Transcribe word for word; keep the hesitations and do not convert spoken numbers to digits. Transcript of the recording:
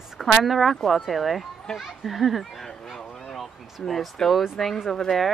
Climb the rock wall, Taylor. I don't know. I don't know if I'm And there's those things over there.